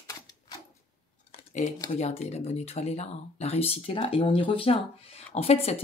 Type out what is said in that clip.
Et regardez, la bonne étoile est là, hein. La réussite est là, et on y revient. En fait, cette